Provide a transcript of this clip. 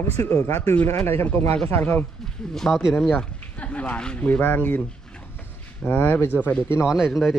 Sự ở ngã tư nữa này, xem công an có sang không. Bao tiền em nhỉ? 13.000. Đấy, bây giờ phải để cái nón này xuống đây.